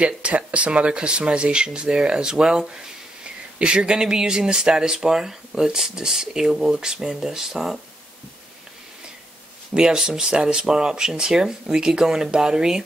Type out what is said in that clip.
Get some other customizations there as well. If you're going to be using the status bar, let's disable expand desktop. We have some status bar options here. We could go into battery.